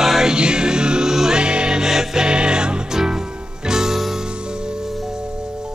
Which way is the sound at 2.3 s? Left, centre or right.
Right.